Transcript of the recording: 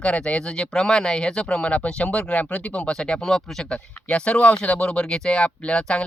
करायचा आहे. याचं जे प्रमाण आहे, ह्याचं प्रमाण आपण 100 ग्रॅम प्रतिपंपासाठी आपण वापरू शकतात. या सर्व औषधाबरोबर घ्यायचं आहे आपल्याला चांगल्या.